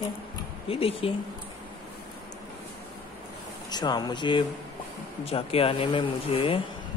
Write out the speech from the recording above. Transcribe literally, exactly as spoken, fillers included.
ये देखिए। अच्छा, मुझे जाके आने में मुझे।